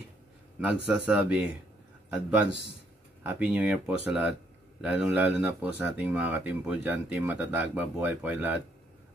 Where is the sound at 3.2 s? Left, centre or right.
Centre.